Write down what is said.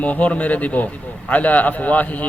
মোহর মেরে দিব, আলা আফওয়াহিহিম।